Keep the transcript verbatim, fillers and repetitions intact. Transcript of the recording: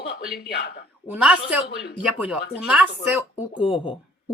Олімпіада. У нас це шостого лютого, Я поняла. У нас це у кого?